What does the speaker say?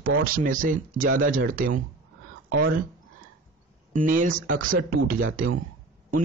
Pots में से ज़्यादा झड़ते हों और नेल्स अक्सर टूट जाते हों।